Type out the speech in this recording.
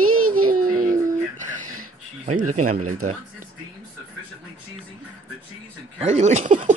Why are you looking at me like that? Why are you looking?